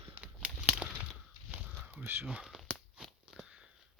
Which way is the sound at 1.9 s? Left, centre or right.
Right.